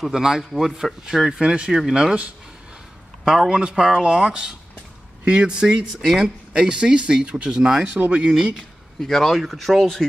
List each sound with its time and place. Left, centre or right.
0.0 s speech: centre
0.4 s speech: centre
1.7 s speech: centre
3.3 s speech: centre
5.9 s speech: centre
6.2 s speech: right
8.3 s speech: centre
9.0 s speech: centre